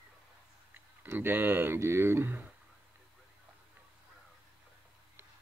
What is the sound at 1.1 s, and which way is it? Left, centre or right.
Speech, right.